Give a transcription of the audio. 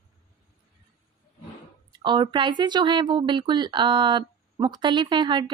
और प्राइसेस जो हैं वो बिल्कुल मुख्तलिफ हैं हर।